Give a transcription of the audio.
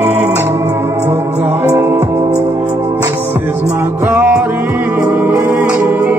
For God. This is my garden.